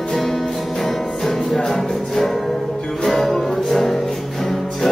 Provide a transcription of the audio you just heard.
สัญญากับเธอด้วยหัวใจ